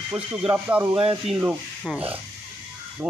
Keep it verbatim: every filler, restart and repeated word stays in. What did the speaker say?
कुछ तो गिरफ्तार हो गए हैं तीन लोग। तो।